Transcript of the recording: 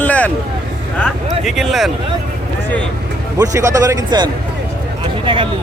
কিনলেন? কি কিনলেন? ভুসি কত করে কিনছেন? 80 টাকা।